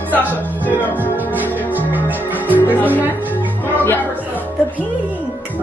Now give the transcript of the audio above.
Sasha, this one? Yeah. The pink.